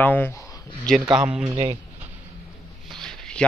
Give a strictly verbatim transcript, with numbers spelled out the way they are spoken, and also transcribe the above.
रहा हूँ जिनका हमने।